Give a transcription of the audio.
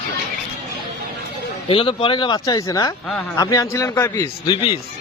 এগুলো তো পরে এগুলো বাচ্চা হয়েছে না? হ্যাঁ। আপনি আনছিলেন কয় পিস? দুই পিস?